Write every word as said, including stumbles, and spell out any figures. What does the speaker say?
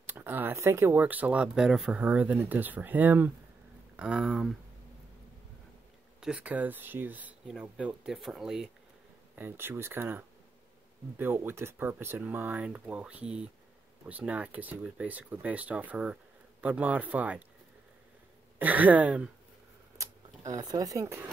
Uh, I think it works a lot better for her than it does for him. Um, just 'cause she's, you know, built differently, and she was kinda built with this purpose in mind, while he was not, 'cause he was basically based off her, but modified. uh, so I think